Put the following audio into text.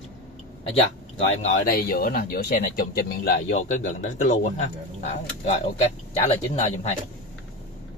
Thấy chưa? Rồi em ngồi ở đây giữa nè, giữa xe này trùm trên miệng lề vô cái gần đến cái lu á ha. Rồi ok, trả lời chính nơi giùm thầy.